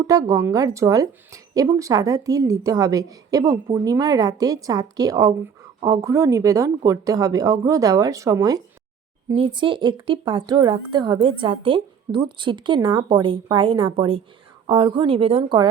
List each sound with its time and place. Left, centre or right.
0.1 s a woman's voice: centre